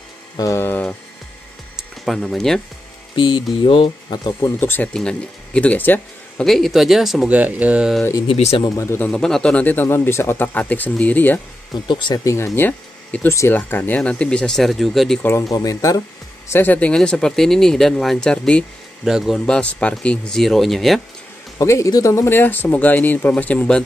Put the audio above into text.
apa namanya, video ataupun untuk settingannya gitu guys ya. Oke, itu aja, semoga ini bisa membantu teman-teman, atau nanti teman-teman bisa otak-atik sendiri ya untuk settingannya, itu silahkan ya. Nanti bisa share juga di kolom komentar, saya settingannya seperti ini nih dan lancar di Dragon Ball Sparking Zero-nya ya. Oke, itu teman-teman ya, semoga ini informasinya membantu.